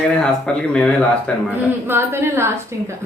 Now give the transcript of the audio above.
హాస్పిటల్కి మేమే లాస్ట్ అనమాట. మాతోనే లాస్ట్ ఇంకా.